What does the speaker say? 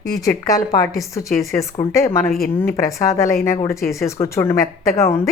ఈ చిట్కాలు పాటిస్తూ చేసేసుకుంటే మనం ఎన్ని ప్రసాదాలైనా కూడా చేసేసుకోవచ్చు. చూడండి, మెత్తగా ఉంది.